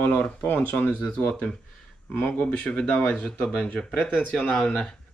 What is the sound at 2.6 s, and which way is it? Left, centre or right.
Speech, centre.